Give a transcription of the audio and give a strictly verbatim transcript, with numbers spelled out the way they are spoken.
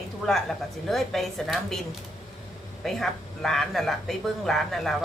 ธุระแล้วก็สิเลยไปสนามบิน ไปหับหลานน่ะล่ะไปเบิ่งหลานน่ะล่ะ.